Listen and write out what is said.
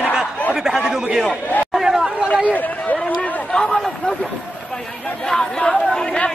එක අපි පැහැදිලිවම කියනවා.